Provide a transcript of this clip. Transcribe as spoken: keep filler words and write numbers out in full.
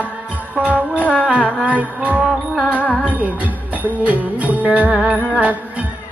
ขอไหว้ขอไหว้ คุณหญิงคุณนา